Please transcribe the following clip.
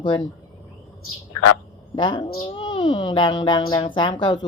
เพิ่น ครับ ดัง ดัง ดัง ดัง 390